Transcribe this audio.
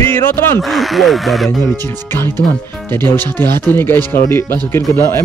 Dino teman. Wow, badannya licin sekali teman. Jadi harus hati-hati nih guys kalau dimasukin ke dalam.